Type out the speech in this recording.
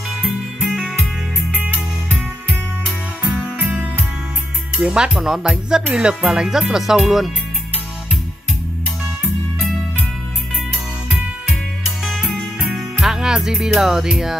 Tiếng bass của nó đánh rất uy lực và đánh rất là sâu luôn. Hãng JBL thì.